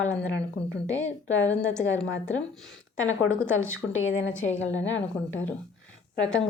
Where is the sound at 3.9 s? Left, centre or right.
Left.